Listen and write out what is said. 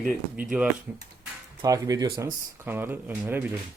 Videolar takip ediyorsanız kanalı önerebilirim.